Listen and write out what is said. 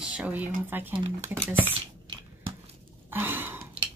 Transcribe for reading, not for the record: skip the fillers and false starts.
Show you if I can get this. Oh.